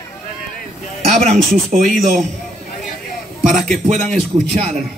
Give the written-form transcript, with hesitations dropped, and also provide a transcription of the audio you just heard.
Abran sus oídos para que puedan escuchar.